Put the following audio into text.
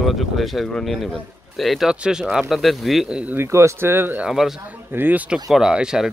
যোগাযোগ করে এই শাড়িগুলো নিয়ে নেবেন। তো এটা হচ্ছে আপনাদের রিকোয়েস্টের আবার রিস্টক করা এই শাড়ি।